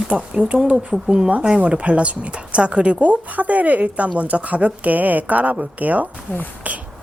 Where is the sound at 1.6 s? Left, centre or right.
Right.